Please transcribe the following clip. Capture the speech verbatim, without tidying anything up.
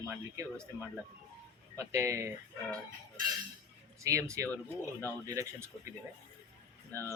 ಮಾಡಲಿಕ್ಕೆ ವ್ಯವಸ್ಥೆ ಮಾಡಲಾಗುವುದು. ಮತ್ತು C M C ಅವರಿಗೂ ನಾವು ಡಿರೆಕ್ಷನ್ಸ್ ಕೊಟ್ಟಿದ್ದೇವೆ. ಆ,